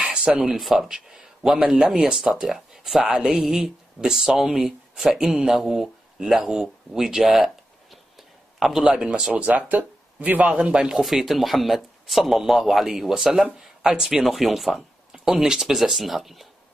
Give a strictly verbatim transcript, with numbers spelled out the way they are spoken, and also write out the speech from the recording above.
أحسن للفرج ومن لم يستطع فعليه بالصوم فإنه له وجاء. Abdullah ibn Mas'ud sagte, wir waren beim Propheten Muhammad sallallahu alaihi wasallam, als wir noch jung waren und nichts besessen hatten.